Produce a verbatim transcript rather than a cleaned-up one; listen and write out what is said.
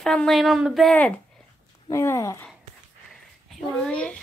Found laying on the bed. Look at that. Hey, Wyatt.